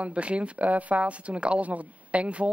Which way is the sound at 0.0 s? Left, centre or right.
Right.